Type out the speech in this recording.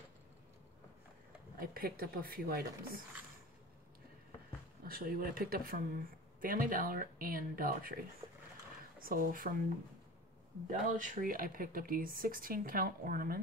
I picked up a few items. I'll show you what I picked up from Family Dollar and Dollar Tree. So from Dollar Tree, I picked up these 16 count ornaments.